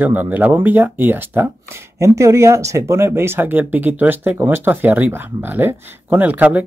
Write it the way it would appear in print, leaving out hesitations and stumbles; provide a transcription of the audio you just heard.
Donde la bombilla y ya está. En teoría se pone, veis aquí el piquito este, como esto hacia arriba, ¿vale? Con el cable.